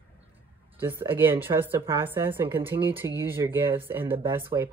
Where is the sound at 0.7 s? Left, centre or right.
Centre.